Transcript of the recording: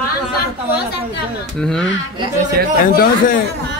Entonces.